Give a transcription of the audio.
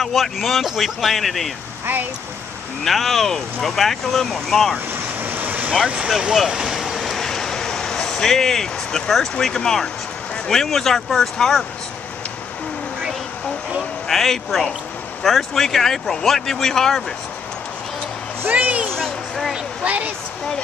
What month we planted in? April. No. Go back a little more. March. March the what? 6th. The first week of March. When was our first harvest? April. First week of April. What did we harvest? Green. Lettuce.